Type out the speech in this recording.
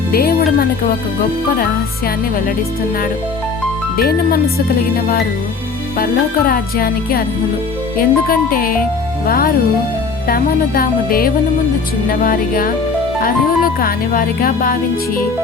దేవుడు మనకు ఒక గొప్ప రహస్యాన్ని వెల్లడిస్తున్నాడు. దీన మనస్సు కలిగిన వారు పరలోక రాజ్యానికి అర్హులు. ఎందుకంటే వారు తమను తాము దేవుని ముందు చిన్నవారిగా, అర్హులు కానివారిగా భావించి.